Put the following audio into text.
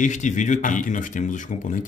Este vídeo aqui. Aqui nós temos os componentes.